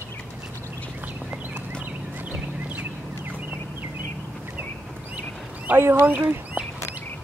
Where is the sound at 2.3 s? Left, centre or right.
Right.